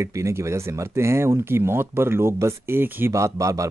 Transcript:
पीने की वजह से मरते हैं, उनकी मौत पर लोग बस एक ही बात बार बार।